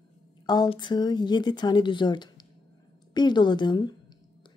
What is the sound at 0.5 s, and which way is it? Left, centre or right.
A woman's voice, centre.